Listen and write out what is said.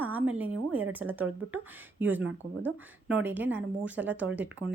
ಆಮೇಲೆ ನೀವು 2 ಸಲ ತೊಳೆದ್ಬಿಟ್ಟು ಯೂಸ್ ಮಾಡ್ಕೊಬೋದು. ನೋಡಿ, ಇಲ್ಲಿ ನಾನು 3 ಸಲ ತೊಳೆದಿಟ್ಕೊಂಡು.